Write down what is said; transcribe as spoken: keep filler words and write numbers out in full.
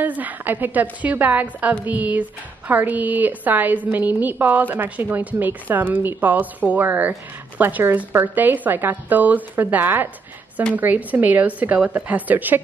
I picked up two bags of these party size mini meatballs. I'm actually going to make some meatballs for Fletcher's birthday, so I got those for that. Some grape tomatoes to go with the pesto chicken.